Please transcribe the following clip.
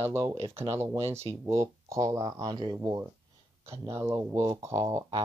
If Canelo wins, he will call out Andre Ward. Canelo will call out.